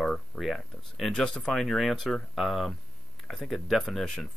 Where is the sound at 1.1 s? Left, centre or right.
Centre.